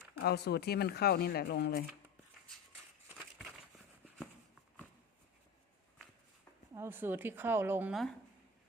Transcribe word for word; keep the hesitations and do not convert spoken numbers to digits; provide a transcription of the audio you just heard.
เอาสูตรที่มันเข้านี่แหละลงเลย เอาสูตรที่เข้าลงเนาะ